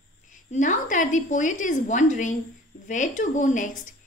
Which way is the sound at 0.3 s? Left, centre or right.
Left.